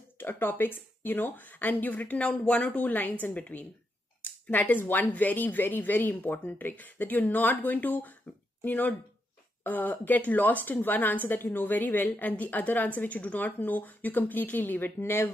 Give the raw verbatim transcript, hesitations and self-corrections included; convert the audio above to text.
topics, you know, and you've written down one or two lines in between. That is one very, very, very important trick, that you're not going to, you know, uh, get lost in one answer that you know very well and the other answer which you do not know, you completely leave it. Never.